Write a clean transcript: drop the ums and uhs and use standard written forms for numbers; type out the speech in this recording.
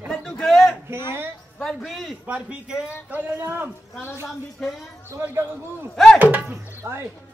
लड्डू खे। खे। बर्फी। बर्फी खे। काला जाम। काला जाम भी खे। तुम्हारे क्या को? ए! आए।